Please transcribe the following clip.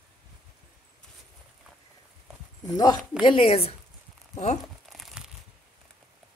Nó, beleza. Ó.